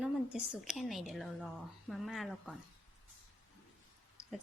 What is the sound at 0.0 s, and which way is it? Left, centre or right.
A woman's voice, centre.